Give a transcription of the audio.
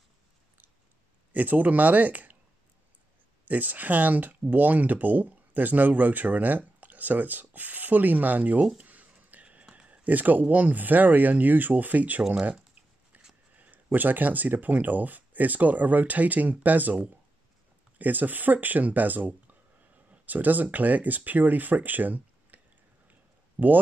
It's automatic. It's hand windable. There's no rotor in it, so it's fully manual. It's got one very unusual feature on it, which I can't see the point of. It's got a rotating bezel. It's a friction bezel, so it doesn't click, it's purely friction. Why